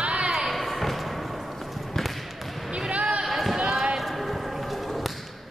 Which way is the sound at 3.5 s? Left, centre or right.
Right.